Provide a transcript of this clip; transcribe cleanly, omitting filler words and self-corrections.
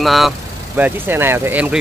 Về chiếc xe nào thì em.